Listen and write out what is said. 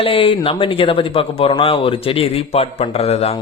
நம்ம இன்னைக்கு எதை பற்றி பார்க்க போறோம்னா, ஒரு செடி ரீபாட் பண்ணுறது தாங்க.